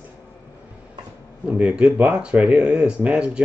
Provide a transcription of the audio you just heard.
Gonna be a good box right here. Look at this. Magic.